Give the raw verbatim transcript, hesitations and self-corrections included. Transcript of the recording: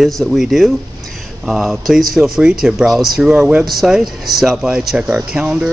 Is that we do. Uh, please feel free to browse through our website, stop by, check our calendar.